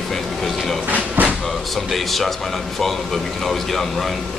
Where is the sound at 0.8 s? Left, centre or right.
Right.